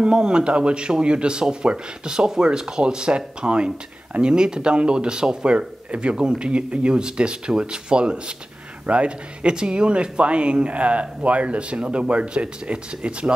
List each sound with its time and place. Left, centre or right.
0.0 s speech: right
5.5 s speech: right